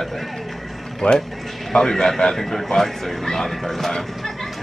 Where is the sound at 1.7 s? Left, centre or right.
Centre.